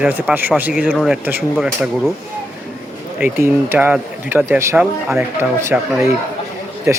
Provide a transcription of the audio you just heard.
এটা হচ্ছে 580 কেজি ওজনের একটা সুন্দর একটা গরু। এই তিনটা, দুইটা দেশাল আর একটা হচ্ছে আপনার এই।